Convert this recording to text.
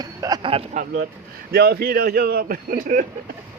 หัดขับรถ เดี๋ยวพี่เดี๋ยวจะมา